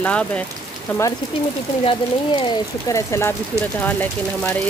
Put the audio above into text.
सैलाब है। हमारी सिटी में तो इतनी ज़्यादा नहीं है, शुक्र है सैलाब की सूरत हाल, लेकिन हमारे।